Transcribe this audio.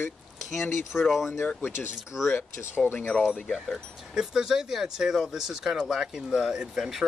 Candied fruit all in there, which is grip, just holding it all together. If there's anything I'd say though, this is kind of lacking the adventure.